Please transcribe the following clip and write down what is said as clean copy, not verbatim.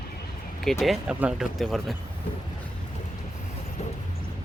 কেটে আপনারা ঢুকতে পারবেন।